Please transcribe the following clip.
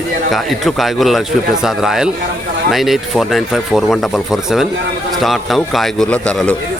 ఇట్లు కాయగూరల Lakshmi Prasad royal, 9849541447. Start now. కాయగూరల ధరలు.